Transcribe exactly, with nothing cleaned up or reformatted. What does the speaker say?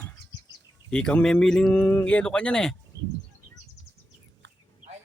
Ikang memiling yelo kanyan eh.